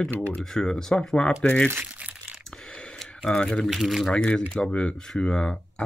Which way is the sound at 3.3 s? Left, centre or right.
Centre.